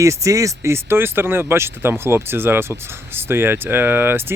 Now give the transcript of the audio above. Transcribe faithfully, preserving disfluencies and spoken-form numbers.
І з цієї, і з тої сторони, от бачите, там хлопці зараз от стоять. Е, з тієї